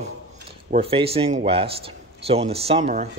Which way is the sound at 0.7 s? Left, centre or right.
Centre.